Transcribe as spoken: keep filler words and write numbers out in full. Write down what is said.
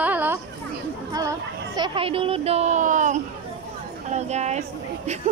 Halo, halo, say hi dulu dong. Halo guys.